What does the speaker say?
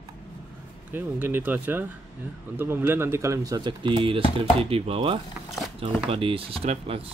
Oke, mungkin itu aja ya. Untuk pembelian nanti kalian bisa cek di deskripsi di bawah. Jangan lupa di subscribe, like,